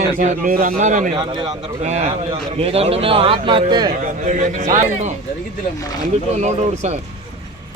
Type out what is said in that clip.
Sir, మీరు అన్నారని, లేదంటే మేము ఆత్మహత్య సార్. అందుకు no doubt sir.